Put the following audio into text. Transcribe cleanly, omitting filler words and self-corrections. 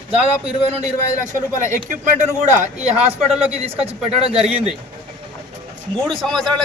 దాదాపు 20 నుండి 25 లక్షల రూపాయల ఎక్విప్మెంట్ను కూడా ఈ హాస్పిటల్లోకి తీసుకొచ్చి పెట్టడం జరిగింది. 3 సంవత్సరాల.